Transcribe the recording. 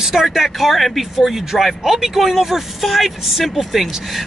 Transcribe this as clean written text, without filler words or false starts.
Start that car and before you drive, I'll be going over 5 simple things.